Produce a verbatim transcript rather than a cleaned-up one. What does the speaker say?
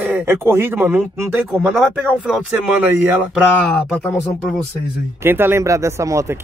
É corrido, mano, não, não tem como. Mas nós vai pegar um final de semana aí ela pra, pra tá mostrando pra vocês aí. Quem tá lembrado dessa moto aqui?